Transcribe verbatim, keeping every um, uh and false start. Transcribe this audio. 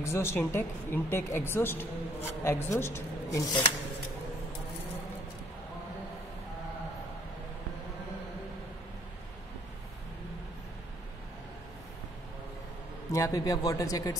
Exhaust intake, intake exhaust, exhaust intake. यहाँ पे भी आप वाटर जैकेट।